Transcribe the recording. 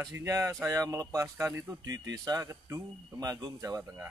Lokasinya saya melepaskan itu di Desa Kedu, Temanggung, Jawa Tengah.